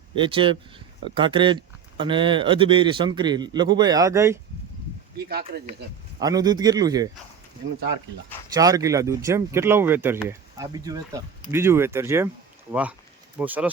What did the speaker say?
એ છે કાંકરેજ અને અધબેરી સંકરી. લખુભાઈ, આ ગાય? ઈ કાંકરેજ છે. આનું દૂધ કેટલું છે? એનું 4 કિલા. 4 કિલા દૂધ છે એમ. કેટલાનું વેતર છે? આ બીજું વેતર. બીજું વેતર છે એમ. વાહ, બહુ સરસ.